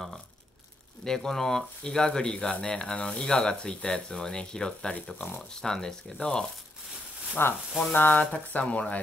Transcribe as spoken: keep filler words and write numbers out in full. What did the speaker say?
で、このイガグリがね、あの、イガがついたやつもね、拾ったりとかもしたんですけど、まあ、こんなたくさんもらえ